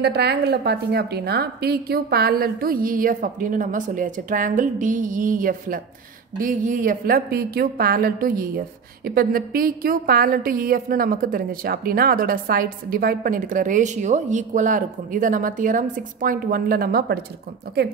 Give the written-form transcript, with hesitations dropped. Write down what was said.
இந்த ட்ரையாங்கிளில் பார்த்தீங்க அப்படின்னா PQ parallel to EF அப்படின்னு நம்ம சொல்லியாச்சு. Triangle டிஇஎஃப்ல PQ parallel to EF. இப்போ இந்த PQ parallel to EFனு நமக்கு தெரிஞ்சிச்சு அப்படின்னா அதோட சைட்ஸ் டிவைட் பண்ணியிருக்கிற ரேஷியோ ஈக்குவலாக இருக்கும். இதை நம்ம தியரம் 6.1ல நம்ம படிச்சிருக்கோம். ஓகே.